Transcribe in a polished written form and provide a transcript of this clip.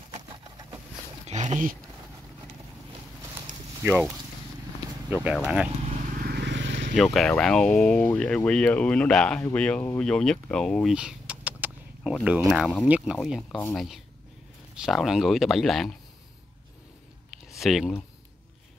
Ra đi. Vô. Vô kèo bạn ơi. Vô kèo bạn ơi, Quy ơi, nó đã, Quy ơi, vô nhất rồi. Không có đường nào mà không nhức nổi nha con này. 6 lạng rưỡi tới 7 lạng. Xiền luôn.